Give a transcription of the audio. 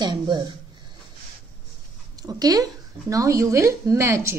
December. Okay, now you will match it.